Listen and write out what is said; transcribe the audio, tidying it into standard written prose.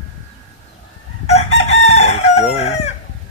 But it's growing.